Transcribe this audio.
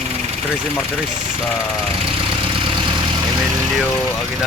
Trece Martires sa Emilio Aguinaldo.